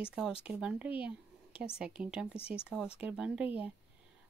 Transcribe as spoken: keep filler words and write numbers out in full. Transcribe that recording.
चीज़ का whole square बन रही है? क्या सेकंड टर्म किसी चीज़ का होल स्क्वायर बन रही है?